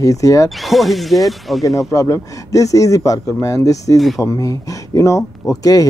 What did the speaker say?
He's here. Oh, he's dead. Okay, no problem. This is easy parkour, man. This is easy for me, you know. Okay,